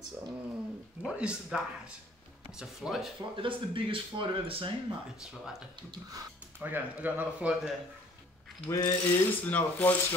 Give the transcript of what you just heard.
What is that? It's a float. Float? That's the biggest float I've ever seen, mate. That's right. Okay, I got another float there. Where is another float, Scott?